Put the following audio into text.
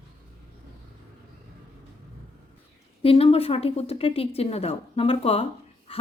3 নম্বর সঠিক উত্তরটা টিক চিহ্ন দাও। নম্বর ক,